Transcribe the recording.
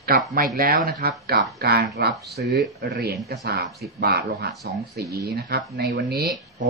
กลับมาอีกแล้วนะครับกับการรับซื้อเหรียญกระสาบ10 บาทโลหะ2สีนะครับในวันนี้ผ